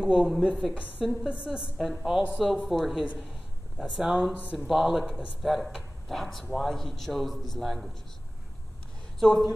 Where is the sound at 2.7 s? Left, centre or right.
Centre.